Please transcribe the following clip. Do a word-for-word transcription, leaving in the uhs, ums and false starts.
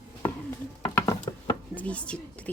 двісті.